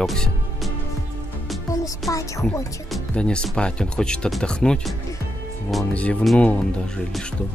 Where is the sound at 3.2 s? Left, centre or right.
Centre.